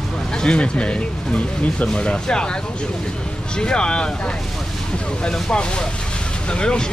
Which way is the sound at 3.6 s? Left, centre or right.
Left.